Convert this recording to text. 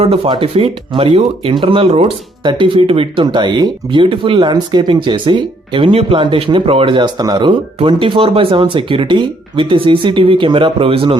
Road 40 feet మరియు internal roads 30 feet width ఉంటాయి. Beautiful landscaping చేసి ఎవెన్యూ ప్లాంటేషన్ ని ప్రొవైడ్ చేస్తున్నారు. 24/7 security with CCTV camera provision.